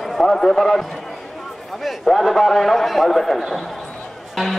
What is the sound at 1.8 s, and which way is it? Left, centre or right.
Speech, centre.